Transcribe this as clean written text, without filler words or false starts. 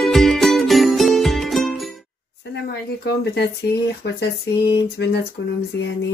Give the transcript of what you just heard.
السلام عليكم بناتي خواتاتي، نتمنى تكونوا مزيانين.